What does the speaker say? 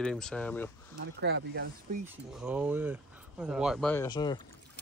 Get him, Samuel. Not a crab, you got a species. Oh, yeah. A white bass there.